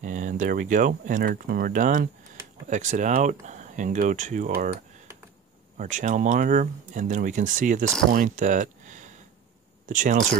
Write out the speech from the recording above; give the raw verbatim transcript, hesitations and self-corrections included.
And there we go. Enter when we're done. We'll exit out and go to our, our channel monitor, and then we can see at this point that the channels are